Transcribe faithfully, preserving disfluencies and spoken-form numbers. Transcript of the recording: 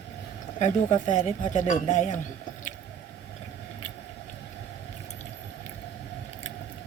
แล้วดูกาแฟได้พอจะดื่มได้ยัง